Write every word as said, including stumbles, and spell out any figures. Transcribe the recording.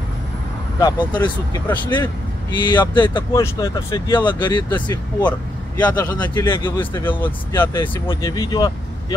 Да, полторы сутки прошли. И апдейт такой, что это все дело горит до сих пор. Я даже на телеге выставил вот снятое сегодня видео. Я